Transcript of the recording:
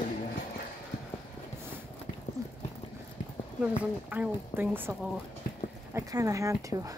I don't think so. I kind of had to.